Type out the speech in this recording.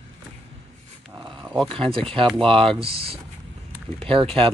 All kinds of catalogs, repair catalogs.